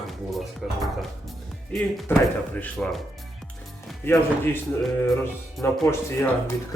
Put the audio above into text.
Була, скажімо так. І третя прийшла. Я вже дійсно на пошті я відкрив.